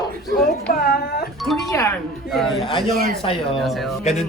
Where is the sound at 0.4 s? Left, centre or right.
Left.